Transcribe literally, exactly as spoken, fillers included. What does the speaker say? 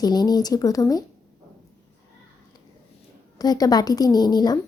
চেলে নিয়েছি প্রথমে। তো একটা বাটিতে নিয়ে নিলাম।